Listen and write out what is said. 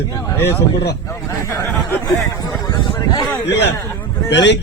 ಏ ಸುಮ್ಬಿಡ್ರ. ಇಲ್ಲ, ಬೆಳಿಗ್ಗೆ.